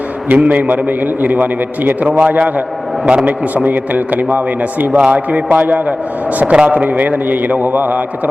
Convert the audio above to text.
இம்மை மறுமையில் இறைவானை வெற்றியை தருவாயாக. மரணிக்கும் சமயத்தில் கலிமாவை நசீபாக ஆக்கி வைப்பாயாக. சக்கராத்துடைய வேதனையை இலகுவாக ஆக்கி.